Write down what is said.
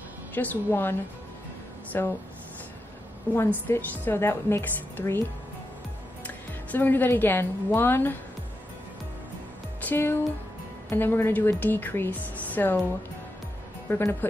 Just one, so one stitch, so that makes 3. So we're gonna do that again. 1, 2, and then we're gonna do a decrease. So we're gonna put